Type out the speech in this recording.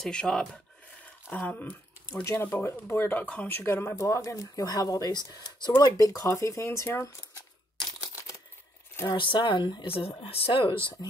Shop. Or janetboyer.com should go to my blog and you'll have all these. So we're like big coffee fiends here. And our son is a sews, and